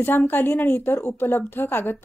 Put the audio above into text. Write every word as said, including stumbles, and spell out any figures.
निजामकालीन आणि इतर उपलब्ध कागद.